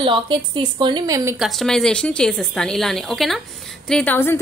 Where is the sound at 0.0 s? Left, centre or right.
Right.